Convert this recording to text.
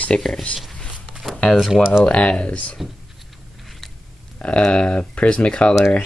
Stickers, as well as Prismacolor